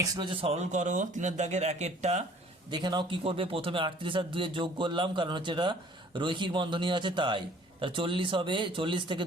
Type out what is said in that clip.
Next রয়েছে সরল করো, তিনের দাগের একেরটা দেখে নাও কি করবে। প্রথমে 38 আর 2 যোগ করলাম, কারণ হচ্ছে এটা রৈখিক বন্ধনী আছে তাই, তাহলে 40 হবে, 40 থেকে।